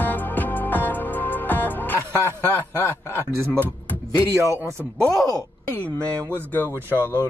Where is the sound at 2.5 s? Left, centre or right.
Left.